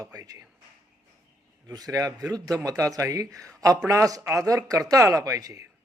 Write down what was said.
पाहिजे. दुसऱ्या विरुद्ध मताचाही आपणास आदर करता आला पाहिजे.